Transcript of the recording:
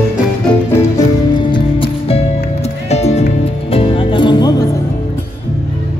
Hasta con vos.